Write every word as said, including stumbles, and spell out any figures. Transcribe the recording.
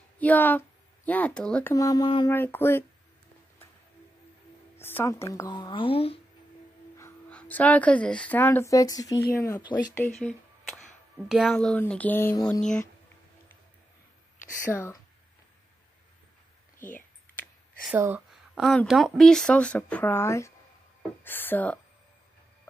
Y'all, you have to look at my mom right quick. Something going wrong. Sorry, 'cause the sound effects if you hear my PlayStation downloading the game on here. So, yeah. So, um, don't be so surprised. So,